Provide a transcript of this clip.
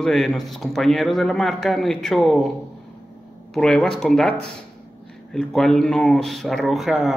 De nuestros compañeros de la marca han hecho pruebas con DATS, el cual nos arroja